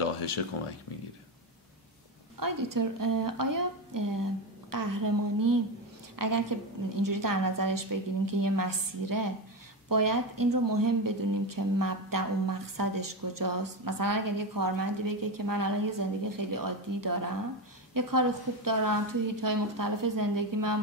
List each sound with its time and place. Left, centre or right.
2.4 s speech: right